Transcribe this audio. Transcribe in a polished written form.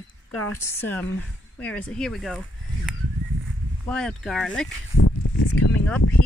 Got some, where is it? Here we go. Wild garlic is coming up.